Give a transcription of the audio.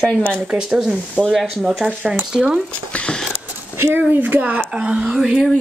Trying to mine the crystals, and Bulldreks and Moltres trying to steal them. Here we've got, over here we